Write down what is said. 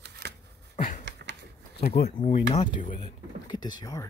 It's like, what will we not do with it? Look at this yard.